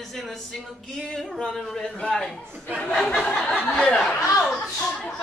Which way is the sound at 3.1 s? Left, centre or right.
Centre.